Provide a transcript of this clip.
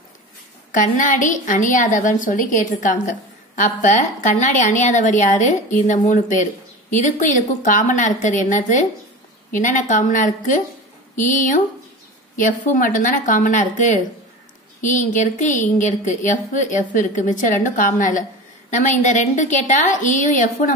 கண்ணாடி அணியாதவர்னு சொல்லி கேட்டிருக்காங்க. அப்ப கண்ணாடி அணியாதவர் யாரு? இந்த 3 பேர். இதுக்கும் இதுக்கும் காமனா இருக்கிறது என்னது? என்னென்ன காமனா இருக்கு? ஈயும் எஃப் மட்டும்தானே காமனா இருக்கு. இ இங்க இருக்கு, இங்க இருக்கு, எஃப் எஃப் இருக்கு, மிச்சம் ரெண்டும் காமனா இல்ல. நம்ம இந்த ரெண்டு கேட்டா ஈயும் எஃப்.